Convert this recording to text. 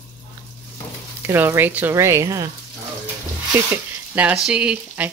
Good old Rachael Ray, huh? Oh, yeah. Now I